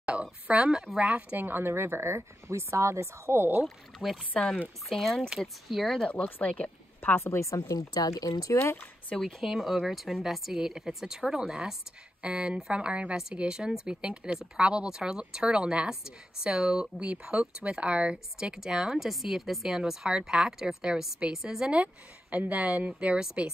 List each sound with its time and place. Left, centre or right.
0.0 s a sound: centre
0.9 s speech: centre
1.3 s speech: right
3.6 s speech: centre
6.2 s speech: left
7.2 s speech: left
9.1 s speech: centre
9.5 s speech: centre
17.0 s a woman's voice: centre